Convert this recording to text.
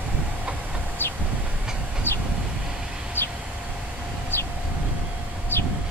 (no speech)